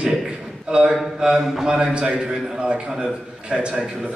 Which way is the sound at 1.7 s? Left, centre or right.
Right.